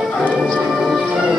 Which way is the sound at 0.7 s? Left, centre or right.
Centre.